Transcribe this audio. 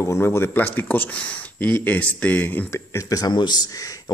Nuevo de plásticos y empezamos.